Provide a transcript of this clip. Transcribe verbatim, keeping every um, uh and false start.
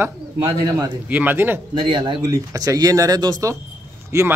मादिन है, मादिन। ये मादिन है, नरियाला है गुली। अच्छा, ये नर है दोस्तों, ये।